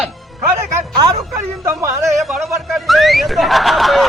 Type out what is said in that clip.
ખરેખર સારું કર્યું તો મારે એ બરોબર કર્યું એ તો.